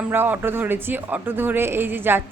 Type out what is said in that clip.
আমরা অটো ধরেছি, অটো ধরে এই যে যাচ্ছি।